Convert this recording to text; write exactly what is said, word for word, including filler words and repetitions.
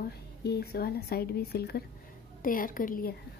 और ये इस वाला साइड भी सिलकर तैयार कर लिया है।